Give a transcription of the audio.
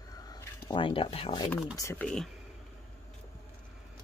Lined up how I need to be.